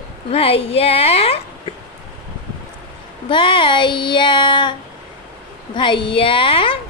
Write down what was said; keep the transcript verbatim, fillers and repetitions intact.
ভাইয়া, ভাইয়া, ভাইয়া।